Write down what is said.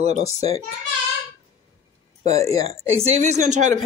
A little sick. But yeah, Xavier's going to try to